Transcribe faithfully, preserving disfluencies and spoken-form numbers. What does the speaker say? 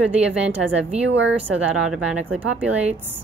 The event as a viewer, so that automatically populates.